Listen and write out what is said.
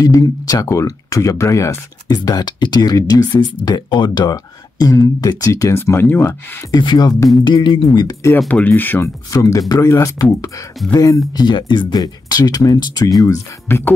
Feeding charcoal to your broilers is that it reduces the odor in the chicken's manure. If you have been dealing with air pollution from the broiler's poop, then here is the treatment to use.